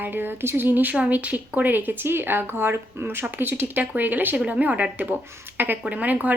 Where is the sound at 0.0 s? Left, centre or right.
Right.